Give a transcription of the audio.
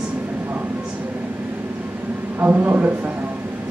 Apartments here. I will not look for her.